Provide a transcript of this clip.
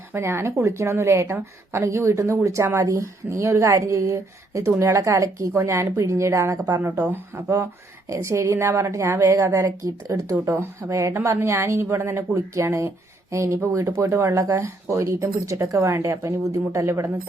അപ്പോൾ ഞാൻ കുളിക്കണമെന്നില്ല. ഏട്ടൻ പറഞ്ഞു ഈ വീട്ടിൽ നിന്ന് കുളിച്ചാൽ മതി, നീ ഒരു കാര്യം ചെയ്യ്, ഈ തുണികളൊക്കെ അലക്കിക്കോ, ഞാൻ പിഴിഞ്ഞിടാന്നൊക്കെ പറഞ്ഞു കേട്ടോ. അപ്പോൾ ശരി എന്നാ പറഞ്ഞിട്ട് ഞാൻ വേഗം അത് അലക്കി എടുത്തു കേട്ടോ. അപ്പോൾ ഏട്ടൻ പറഞ്ഞു ഞാൻ ഇനി ഇവിടെ തന്നെ കുളിക്കുകയാണ്, ഇനിയിപ്പോൾ വീട്ടിൽ പോയിട്ട് വെള്ളമൊക്കെ കോരിയിട്ടും പിടിച്ചിട്ടൊക്കെ വേണ്ടേ, അപ്പോൾ ഇനി ബുദ്ധിമുട്ടല്ലേ ഇവിടെ നിന്ന്.